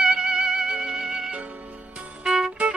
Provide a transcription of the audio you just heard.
(no speech)